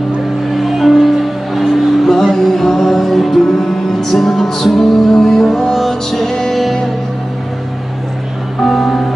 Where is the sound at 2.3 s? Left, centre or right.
Centre.